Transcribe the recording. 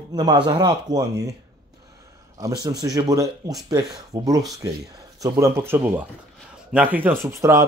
Nemá zahrádku ani. A myslím si, že bude úspěch obrovský. Co budeme potřebovat? Nějaký ten substrát.